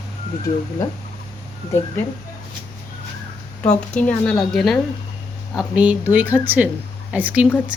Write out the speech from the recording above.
ভিডিওগুলো দেখবেন। টব কিনে আনা লাগে না, আপনি দই খাচ্ছেন, আইসক্রিম খাচ্ছেন।